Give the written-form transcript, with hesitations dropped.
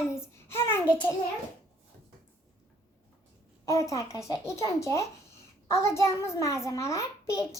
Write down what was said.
Hemen geçelim. Evet arkadaşlar, ilk önce alacağımız malzemeler 1.